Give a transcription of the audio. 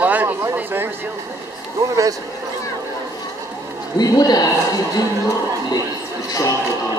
Bye. Thanks. All the best. We would ask you do not lick the chocolate.